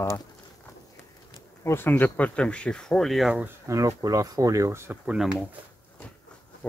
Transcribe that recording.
O să îndepărtăm și folia, în locul la folie o să punem o